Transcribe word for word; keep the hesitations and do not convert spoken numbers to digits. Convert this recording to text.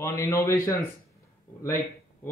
On innovations like.